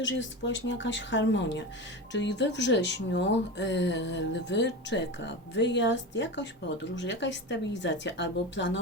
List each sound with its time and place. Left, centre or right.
0.0 s speech: left